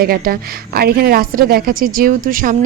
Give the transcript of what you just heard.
জায়গাটা। আর এখানে রাস্তাটা দেখাচ্ছি, যেহেতু সামনে।